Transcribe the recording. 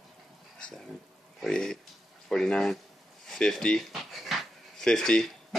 7, 48, 49, 50, 50.